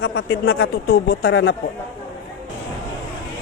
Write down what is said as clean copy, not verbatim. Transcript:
Kapatid na katutubo, tara na po.